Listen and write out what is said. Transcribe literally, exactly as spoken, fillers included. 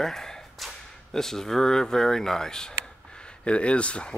This is very, very nice. It is